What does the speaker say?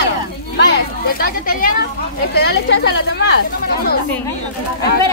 Vaya, ¿verdad que te llena? Dale chance a los demás. Sí.